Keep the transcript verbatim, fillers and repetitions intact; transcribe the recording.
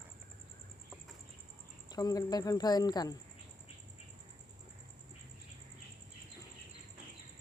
ชมกันไปเพลินๆกัน